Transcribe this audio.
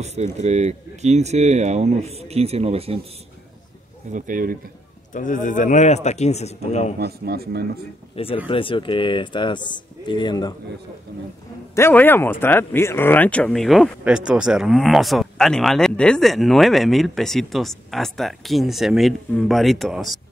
Entre 15 a unos 15,900. Es lo que hay ahorita. Entonces desde 9 hasta 15, supongamos. Más o menos. Es el precio que estás pidiendo. Exactamente. Te voy a mostrar mi rancho, amigo. Estos hermosos animales desde 9,000 pesitos hasta 15,000 varitos.